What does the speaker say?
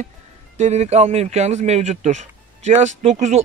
derinlik alma imkanınız mevcuttur. Cihaz 9